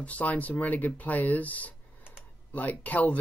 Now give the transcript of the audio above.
I've signed some really good players like